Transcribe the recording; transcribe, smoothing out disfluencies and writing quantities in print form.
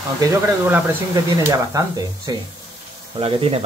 Aunque yo creo que con la presión que tiene ya bastante, sí. Con la que tiene.